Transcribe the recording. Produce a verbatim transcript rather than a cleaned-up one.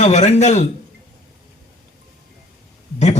Warangal.